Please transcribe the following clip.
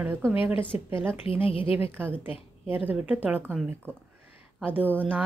ಮಾಡಬೇಕು, ಮೇಲ್ಗಡೆ ಸಿಪ್ಪೆ ಎಲ್ಲ ಕ್ಲೀನಾಗಿ ಎರಿಬೇಕಾಗುತ್ತೆ. ಎರೆದು ಬಿಟ್ಟು ತೊಳ್ಕೊಬೇಕು. ಅದು.